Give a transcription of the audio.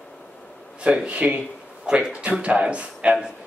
So he clicked two times and